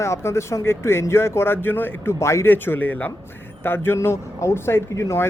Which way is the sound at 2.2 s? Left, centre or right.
Left.